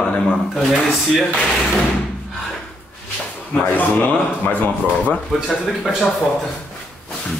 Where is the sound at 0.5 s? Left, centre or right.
Centre.